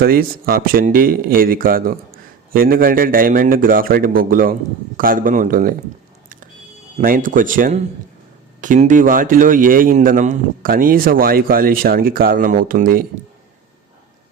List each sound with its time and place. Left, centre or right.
0.0 s speech: right
7.0 s speech: right